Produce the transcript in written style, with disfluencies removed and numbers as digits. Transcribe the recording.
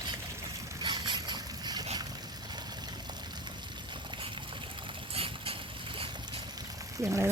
เสียงอะไร